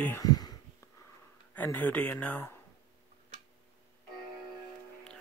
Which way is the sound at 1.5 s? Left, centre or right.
Left.